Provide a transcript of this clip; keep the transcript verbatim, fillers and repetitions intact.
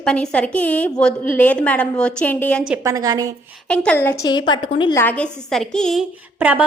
అనేసరికి లేదు మేడం వచ్చేయండి అని చెప్పాను. కానీ ఇంకా చేయి పట్టుకుని లాగేసేసరికి ప్రభా.